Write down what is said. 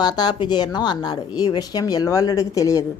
వాతాపి జీర్ణం అన్నాడు. ఈ విషయం ఇల్వలుడికి తెలియదు.